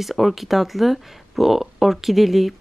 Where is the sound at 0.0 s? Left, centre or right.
Centre.